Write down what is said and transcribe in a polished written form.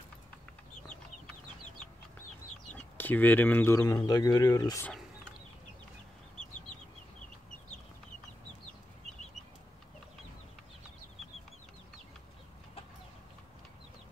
Ki verimin durumunu da görüyoruz.